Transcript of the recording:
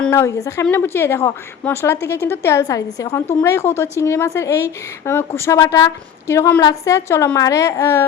রান্না হয়ে গেছে। কেমনে বুঝিয়ে দেখো, মশলা থেকে কিন্তু তেল ছাড়ি দিছে। এখন তোমরাই কত চিংড়ি মাছের এই কুসা বাটা কীরকম লাগছে। চলো মারে।